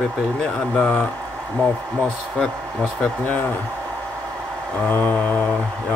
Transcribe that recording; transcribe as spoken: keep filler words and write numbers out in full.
T ini ada MOSFET, MOSFETnya uh, yang